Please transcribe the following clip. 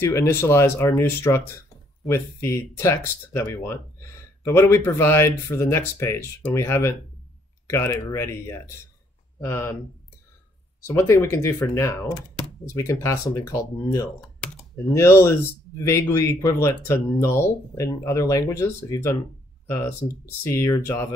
To initialize our new struct with the text that we want. But what do we provide for the next page when we haven't got it ready yet? So one thing we can do for now is we can pass something called nil. And nil is vaguely equivalent to null in other languages. If you've done some C or Java.